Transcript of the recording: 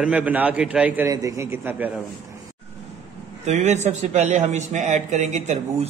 घर में बना के ट्राई करें, देखें कितना प्यारा बनता है। तो व्यूअर्स, सबसे पहले हम इसमें ऐड करेंगे तरबूज।